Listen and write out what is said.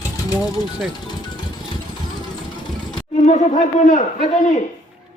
Mahabul Sheikh. 3 বছর থাকবো না, থাকেনি।